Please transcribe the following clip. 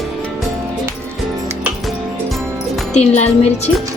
3 लाल मिरची.